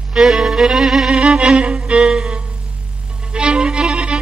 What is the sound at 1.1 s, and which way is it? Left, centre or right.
Music, centre.